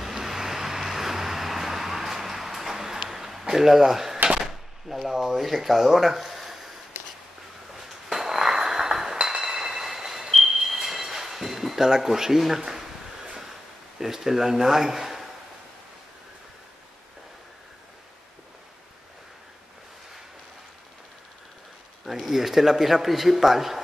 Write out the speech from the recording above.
Esta es la lavadora y secadora. Aquí está la cocina. Esta es la nave. Y esta es la pieza principal.